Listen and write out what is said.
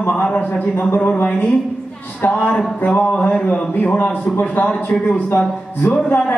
महाराष्ट्राची नंबर 1 वाहिनी स्टार प्रवाहावर मी होणार सुपरस्टार छोटे उस्ताद. जोरदार.